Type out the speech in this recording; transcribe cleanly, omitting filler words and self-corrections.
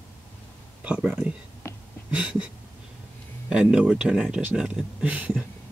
Pop brownies. And no return address, nothing.